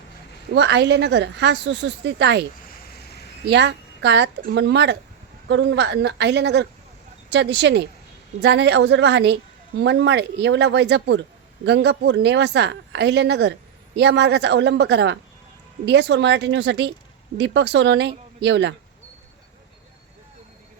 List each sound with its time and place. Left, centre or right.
0.5 s a woman's voice: right
3.4 s a woman's voice: right